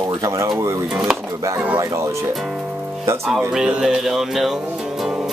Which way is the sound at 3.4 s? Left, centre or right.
Centre.